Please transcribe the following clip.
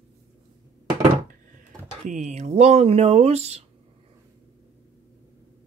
The long nose.